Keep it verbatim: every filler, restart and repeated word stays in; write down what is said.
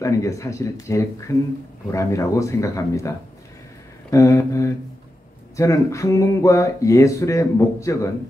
게 사실 제일 큰 보람이라고 생각합니다. 어, 저는 학문과 예술의 목적은